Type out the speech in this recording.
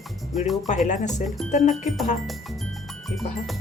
Video पाहिला नसेल तर नक्की पहा. हे पहा.